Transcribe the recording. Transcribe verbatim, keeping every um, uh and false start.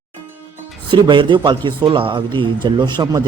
श्री बहिरदेव पालखी सोहळा अगदी जल्लोषामध्ये.